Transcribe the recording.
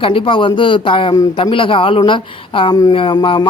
கண்டிப்பாக வந்து தமிழக ஆளுநர்.